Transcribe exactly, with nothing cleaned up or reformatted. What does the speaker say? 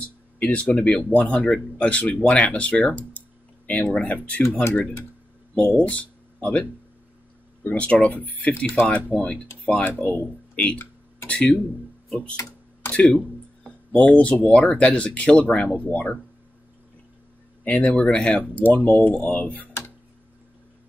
It is going to be at one hundred, excuse me, one atmosphere, and we're gonna have two hundred moles of it. We're gonna start off at fifty-five point five oh eight two, oops, two moles of water. That is a kilogram of water. And then we're gonna have one mole of